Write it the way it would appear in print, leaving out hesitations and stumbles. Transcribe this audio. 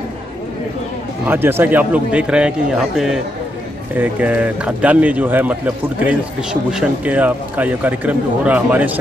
आज जैसा कि आप लोग देख रहे हैं कि यहाँ पे एक खाद्यान्न जो है, मतलब food grains distribution के आपका ये कार्यक्रम जो हो रहा है हमारे।